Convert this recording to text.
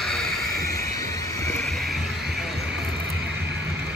(no speech)